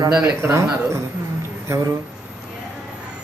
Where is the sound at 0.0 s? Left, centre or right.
Right.